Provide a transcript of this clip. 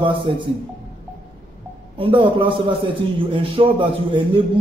Setting. Under your cloud server setting, you ensure that you enable